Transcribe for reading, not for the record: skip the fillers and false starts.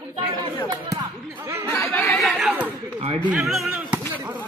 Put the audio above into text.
அடி.